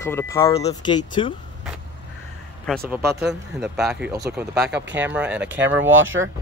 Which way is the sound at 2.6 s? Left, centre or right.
Centre.